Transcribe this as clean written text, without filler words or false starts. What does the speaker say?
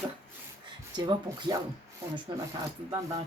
Cevap okuyalım. Konuşma kartından daha.